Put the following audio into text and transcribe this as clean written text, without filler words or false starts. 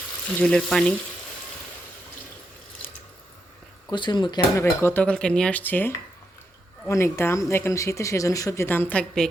ঝোলের পানি। কচুরমুখী আপনার ভাই গতকালকে নিয়ে আসছে, অনেক দাম এখন শীতে, সেজন্য সবজির দাম থাকবে।